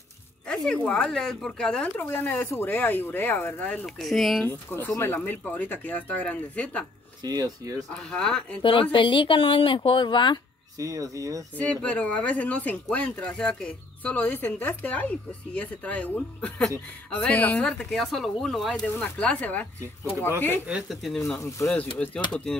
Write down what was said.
Es igual, es porque adentro viene es urea y urea, ¿verdad? Es lo que consume la milpa ahorita que ya está grandecita. Sí, así es. Ajá, entonces, pero el pelícano es mejor, ¿va? Sí, así es. Sí, pero a veces no se encuentra, o sea que solo dicen de este hay, pues si ya se trae uno. Sí. A ver, la suerte que ya solo uno hay de una clase, ¿va? Sí, porque como aquí este tiene un precio, este otro tiene